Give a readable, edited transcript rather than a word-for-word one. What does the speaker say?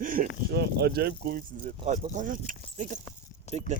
Şu an acayip komiksiniz. Hadi bak, bak, bekle. Bekle.